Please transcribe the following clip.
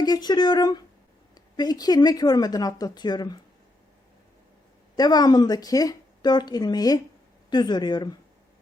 Geçiriyorum ve 2 ilmek örmeden atlatıyorum. Devamındaki 4 ilmeği düz örüyorum.